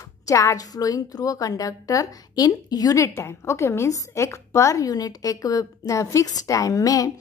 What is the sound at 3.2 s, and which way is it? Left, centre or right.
A woman's voice, left.